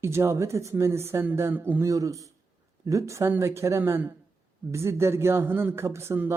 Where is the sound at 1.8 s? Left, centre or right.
Right.